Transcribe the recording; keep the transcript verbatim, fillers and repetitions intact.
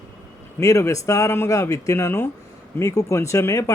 మీరు విస్తారముగా విత్తినను మీకు కొంచెమే.